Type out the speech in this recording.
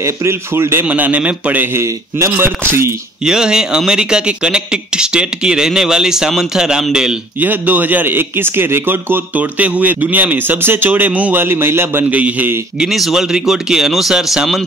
अप्रैल full day मनाने में पड़े हैं। नंबर 3, यह है अमेरिका के कनेक्टिकट स्टेट की रहने वाली सामंथा रामडेल। यह 2021 के रिकॉर्ड को तोड़ते हुए दुनिया में सबसे चौड़े मुंह वाली महिला बन गई है। Guinness world record के अनुसार सामंथा